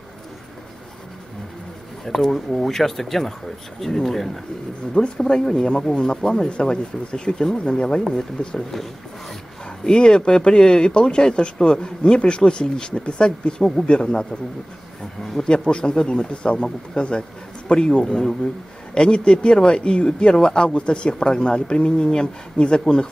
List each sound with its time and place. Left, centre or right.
2.0 s speech: centre
4.9 s speech: left
8.0 s speech: centre
8.4 s speech: left
9.8 s speech: left
13.6 s speech: centre
13.8 s speech: left
15.4 s speech: left